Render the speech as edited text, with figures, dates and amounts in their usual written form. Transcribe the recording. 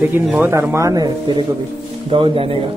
लेकिन बहुत अरमान है तेरे को भी गाँव जाने का।